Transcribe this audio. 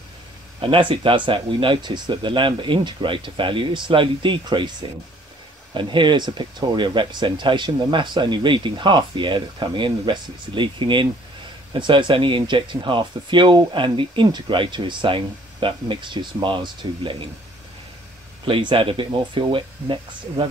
And as it does that, we notice that the lambda integrator value is slowly decreasing. And here is a pictorial representation. The MAF's only reading half the air that's coming in, the rest of it's leaking in. And so it's only injecting half the fuel, and the integrator is saying that mixture's miles too lean. Please add a bit more fuel next.